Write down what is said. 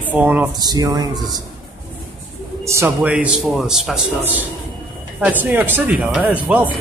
Falling off the ceilings, there's subways full of asbestos. That's New York City though, right? It's wealthy.